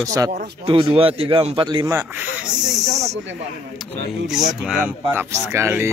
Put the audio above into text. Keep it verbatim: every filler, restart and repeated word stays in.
Satu, dua, tiga, empat, lima. Mantap sekali.